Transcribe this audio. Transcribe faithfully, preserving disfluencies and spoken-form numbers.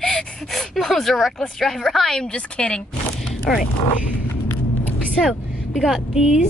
Mom's a reckless driver. I'm just kidding. All right. So we got these.